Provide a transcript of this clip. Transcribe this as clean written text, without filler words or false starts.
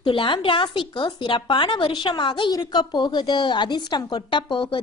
துலாம் ராசிக்கு சிறப்பான வருஷமாக இருக்க போகுது. அதிர்ஷ்டம் கொட்ட போகுது.